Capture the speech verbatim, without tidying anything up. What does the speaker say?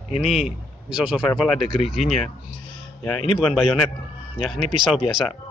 Ini pisau survival ada geriginya. Ya, ini bukan bayonet ya, ini pisau biasa.